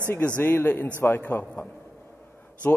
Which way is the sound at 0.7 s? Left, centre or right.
Left.